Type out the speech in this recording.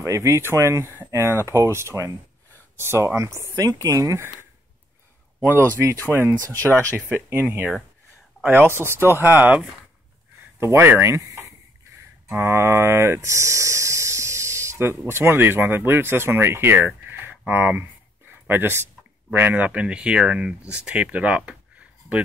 A V-twin and an opposed twin. So I'm thinking one of those V-twins should actually fit in here. I also still have the wiring. It's one of these ones. I believe it's this one right here. I just ran it up into here and just taped it up. I believe.